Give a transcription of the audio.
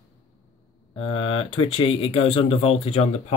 Twitchy, it goes under voltage on the